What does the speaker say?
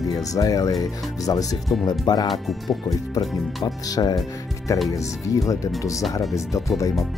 Zajeli, vzali si v tomhle baráku pokoj v prvním patře, který je s výhledem do zahrady s datlovejma.